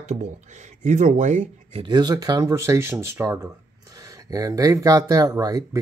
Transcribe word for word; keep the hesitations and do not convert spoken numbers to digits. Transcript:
Either way, it is a conversation starter. And they've got that right.